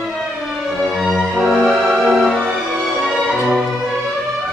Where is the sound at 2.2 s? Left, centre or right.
Centre.